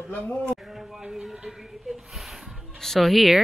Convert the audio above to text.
So here,